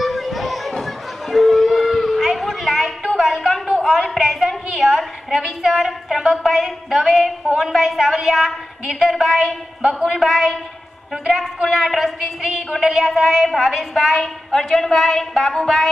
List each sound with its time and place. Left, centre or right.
0.0 s children playing: centre
3.2 s a sound: centre
7.5 s a woman's voice: centre
14.2 s a woman's voice: centre